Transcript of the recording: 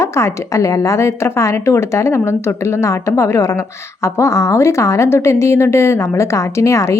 കാറ്റ് അല്ലേ? അല്ലാതെ എത്ര ഫാനിട്ട് കൊടുത്താലും നമ്മളൊന്ന് തൊട്ടിലൊന്ന് ആട്ടുമ്പോൾ അവർ ഉറങ്ങും. അപ്പോൾ ആ ഒരു കാലം തൊട്ട് എന്ത് ചെയ്യുന്നുണ്ട്? നമ്മൾ കാറ്റിനെ.